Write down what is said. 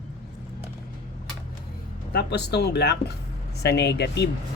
Tapos tong black sa negative.